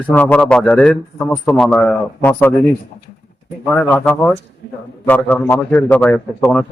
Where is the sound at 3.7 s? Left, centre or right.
Centre.